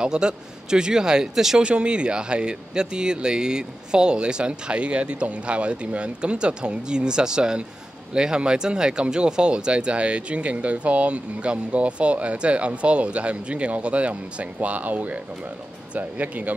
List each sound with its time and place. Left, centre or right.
0.0 s speech: centre
1.6 s speech: centre